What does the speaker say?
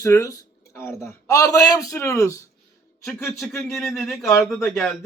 Yapıştırıyoruz? Arda. Arda'ya yapıştırıyoruz. Çıkın çıkın gelin dedik. Arda da geldi.